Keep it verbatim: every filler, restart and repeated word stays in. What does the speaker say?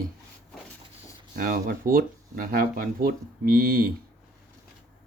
เอาวันพุธนะครับ วันพุธมี